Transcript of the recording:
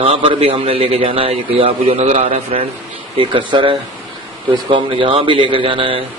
यहाँ पर भी हमने लेके जाना है। ये आपको जो नजर आ रहा है फ्रेंड्स, ये कर्सर है, तो इसको हमने यहाँ भी लेकर जाना है।